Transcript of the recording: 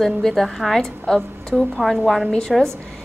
With a height of 2.1 meters.